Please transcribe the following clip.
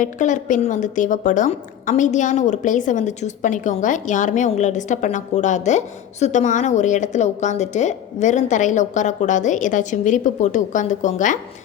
Red colour pen வந்து தேவைப்படும். அமைதியான ஒரு பிளேஸை வந்து சூஸ் பண்ணிக்கோங்க. யாருமே உங்களை டிஸ்டர்ப் பண்ணக்கூடாது. சுத்தமான ஒரு இடத்துல உட்காந்துட்டு, வெறும் தரையில் உட்காரக்கூடாது. ஏதாச்சும் விரிப்பு போட்டு உட்காந்துக்கோங்க.